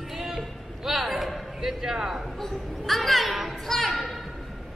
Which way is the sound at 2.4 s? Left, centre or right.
Centre.